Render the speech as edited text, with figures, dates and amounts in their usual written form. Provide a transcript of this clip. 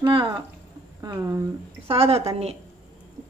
சாதா தண்ணி.